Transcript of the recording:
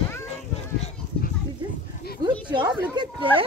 Good job. Look at this.